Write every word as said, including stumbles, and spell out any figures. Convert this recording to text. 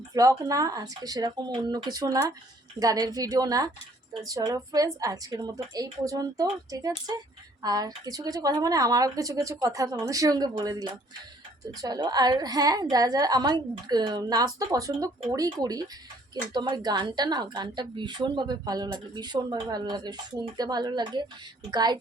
Blog না, আজকে সেরকম অন্য কিছু না, গানের ভিডিও না। তো চলো ফ্রেন্ডস, আজকের মতো এই পর্যন্ত, ঠিক আছে? আর কিছু কিছু কথা মানে আমারও কিছু কিছু কথা তোমাদের সঙ্গে বলে দিলাম। তো চলো, আর হ্যাঁ, যারা যারা আমার নাচ তো পছন্দ করি করি, কিন্তু আমার গানটা না, গানটা ভীষণভাবে ভালো লাগে, ভীষণভাবে ভালো লাগে, শুনতে ভালো লাগে, গাইতে।